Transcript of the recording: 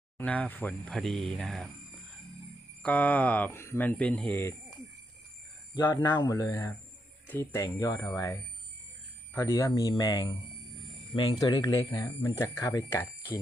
หน้าฝนพอดีนะครับ ก็มันเป็นเหตุ ยอดเน่าหมดเลยนะครับ ที่แต่งยอดเอาไว้ พอดีว่ามีแมงตัวเล็กๆนะ มันจะเข้าไปกัดกิน